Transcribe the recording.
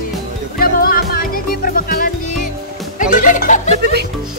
Udah bawa apa aja Ji perbekalan Ji?